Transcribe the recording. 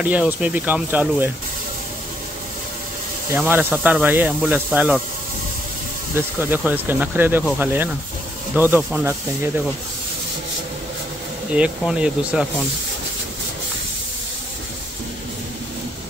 है, उसमें भी काम चालू है। ये हमारे सत्तार भाई है एम्बुलेंस पायलट। जिसको देखो इसके नखरे देखो खाली, है ना, दो दो फोन रखते हैं। ये देखो, ये एक फोन, ये दूसरा फोन।